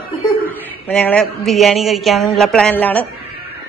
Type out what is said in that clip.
അപ്പൊ ഞങ്ങള് ബിരിയാണി കഴിക്കാനുള്ള പ്ലാനിലാണ്.